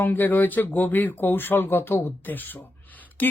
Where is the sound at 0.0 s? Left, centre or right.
Left.